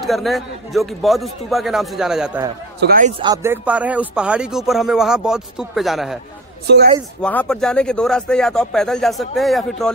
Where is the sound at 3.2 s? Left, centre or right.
Centre.